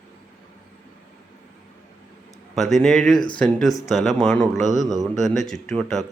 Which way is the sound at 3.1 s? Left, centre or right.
Left.